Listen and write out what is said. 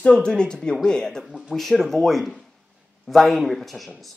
Still do need to be aware that we should avoid vain repetitions.